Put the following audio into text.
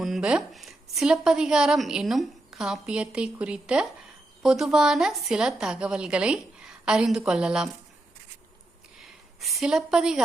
முன்பு சிலப்பதிகாரம் என்னும் காப்பியத்தை குறித்த பொதுவான சில தகவல்களை அறிந்து கொள்ளலாம். சிலப்பதிகாரம்.